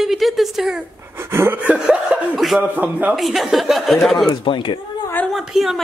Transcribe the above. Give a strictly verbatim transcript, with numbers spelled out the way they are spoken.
You did this to her. Is that a thumbnail? Yeah. Lay down on this blanket. No, no, no, I don't want pee on my.